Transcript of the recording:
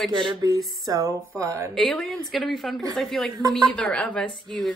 It's gonna be so fun. Alien's gonna be fun because I feel like neither of us use.